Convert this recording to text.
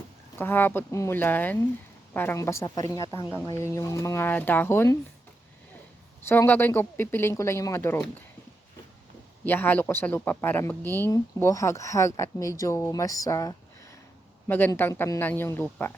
Kahapon umulan, parang basa pa rin yata hanggang ngayon yung mga dahon. So ang gagawin ko, pipiliin ko lang yung mga durog. Ihahalo ko sa lupa para maging buhaghag at medyo mas magandang tamnan yung lupa.